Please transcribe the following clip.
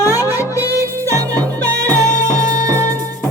பாவத்தின் சம்பளம்.